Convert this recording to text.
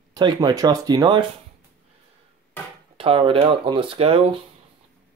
Take my trusty knife, tare it out on the scale.